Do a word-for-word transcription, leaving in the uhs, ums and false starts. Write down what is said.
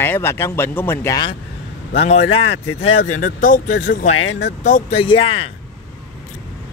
Và căn bệnh của mình cả. Và ngoài ra thịt heo thì nó tốt cho sức khỏe, nó tốt cho da.